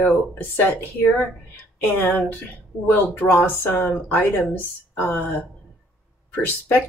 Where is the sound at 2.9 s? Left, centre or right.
Left.